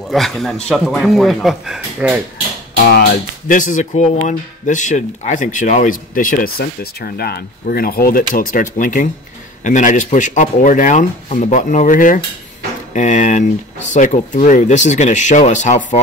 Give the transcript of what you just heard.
And then shut the lamp warning off. Right. This is a cool one. This should, I think, should always, they should have sent this turned on. We're going to hold it till it starts blinking. And then I just push up or down on the button over here and cycle through. This is going to show us how far.